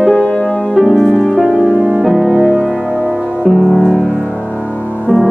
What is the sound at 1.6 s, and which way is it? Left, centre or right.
Music, centre.